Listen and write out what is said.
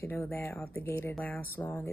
You know that off the gate it lasts long.